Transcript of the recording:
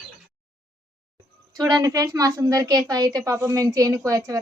చూడండి ఫ్రెండ్స్, మా సుందర్ కేఫ్ అయితే పాపం మేము చేనుకు వచ్చే.